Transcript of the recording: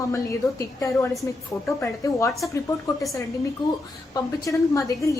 మమ్మల్ని ఏదో తిట్టారు అనేసి మీకు ఫోటో పెడితే వాట్సాప్ రిపోర్ట్ కొట్టేశారండి. మీకు పంపించడానికి మా దగ్గర.